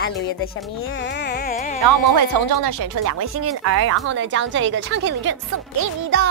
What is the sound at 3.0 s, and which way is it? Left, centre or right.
A woman's voice, right.